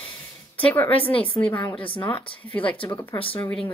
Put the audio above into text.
Take what resonates and leave behind what does not. If you'd like to book a personal reading